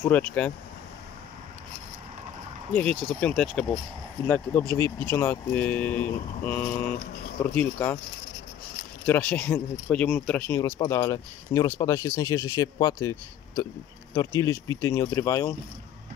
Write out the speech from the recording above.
Czwóreczkę. Nie wiecie co, piąteczkę, bo jednak dobrze wypieczona tortilka, która się, powiedziałbym, która się nie rozpada, ale nie rozpada się w sensie, że się płaty tortilli czy pity nie odrywają.